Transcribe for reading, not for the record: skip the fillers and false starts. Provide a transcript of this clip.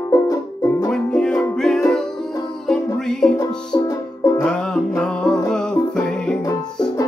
When you build on dreams and other things.